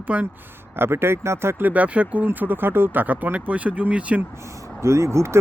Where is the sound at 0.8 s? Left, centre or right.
Right.